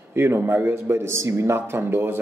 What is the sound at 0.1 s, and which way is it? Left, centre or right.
A man's voice, right.